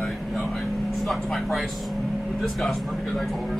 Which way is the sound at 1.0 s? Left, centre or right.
Centre.